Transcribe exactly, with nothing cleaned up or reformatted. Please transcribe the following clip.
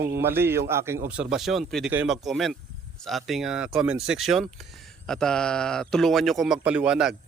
Kung mali yung aking obserbasyon, pwede kayo mag-comment sa ating ah, comment section at ah, tulungan nyo kong magpaliwanag.